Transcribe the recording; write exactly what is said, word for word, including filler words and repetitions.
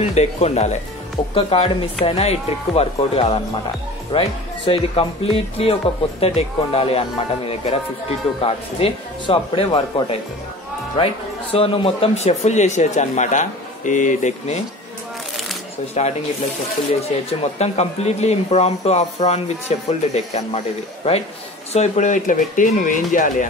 Deck ఉండాలి. ఒక్క card miss అయినా ఈ trick work out కాదనమాట, రైట్? సో ఇది కంప్లీట్లీ ఒక కొత్త డెక్ ఉండాలి అనమాట మీ దగ్గర fifty two cards ఇది. సో అప్పుడే వర్కౌట్ అవుతుంది, రైట్? సో నువ్వు మొత్తం షఫుల్ చేసేయచ్చు అనమాట ఈ డెక్ని. సో స్టార్టింగ్ ఇట్లా షఫుల్ చేసేయచ్చు, మొత్తం completely impromptu Afran with shuffled deck అనమాట ఇది, రైట్? సో ఇప్పుడు ఇట్లా పెట్టి నువ్వేం చేయాలి.